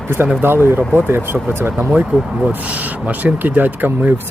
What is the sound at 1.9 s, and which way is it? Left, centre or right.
Speech, right.